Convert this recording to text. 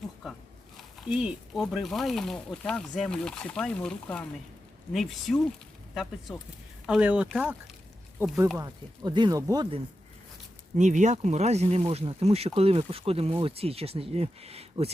Пухка. І обриваємо отак землю, обсипаємо руками. Не всю, та підсохне. Але отак оббивати один об один ні в якому разі не можна, тому що коли ми пошкодимо оці.